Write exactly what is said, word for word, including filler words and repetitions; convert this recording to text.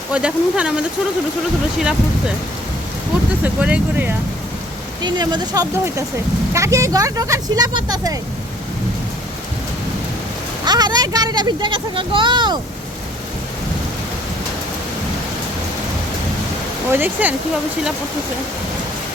ওই দেখুন উঠানের মধ্যে ছোট ছোট ছোট ছোট শিলা পড়ছে, পড়তেছে গড়ে গড়ে, টিনের মধ্যে শব্দ হইতাছে। কাকি ঘরে ঢোকার শিলা পড়তাছে। আহারে গাড়িটা ভিজে গেছে গো। ওই দেখছেন কিভাবে শিলা পড়তেছে।